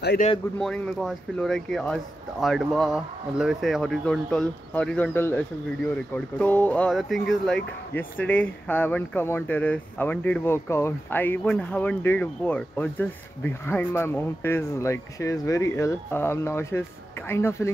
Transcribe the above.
Hi there, good morning. मेरे को आज फील हो रहा है कि आज आडवा मतलब ऐसे हॉरिजॉन्टल ऐसे वीडियो रिकॉर्ड कर। तो the thing is like yesterday I haven't come on terrace, I haven't did workout, I even haven't did work. I was just behind my mom. She is very ill. Now she is kind of feeling.